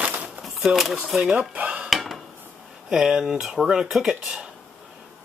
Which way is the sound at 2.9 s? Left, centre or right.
Centre.